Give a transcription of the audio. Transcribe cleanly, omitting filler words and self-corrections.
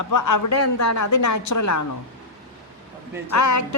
അപ്പോൾ അവിടെ എന്താണ്, അത് നാച്ചുറൽ ആണോ? ആ ആക്ട്?